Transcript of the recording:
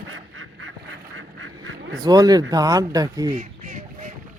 জলের ধারটা কি?